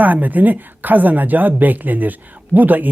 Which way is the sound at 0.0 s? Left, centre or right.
Right.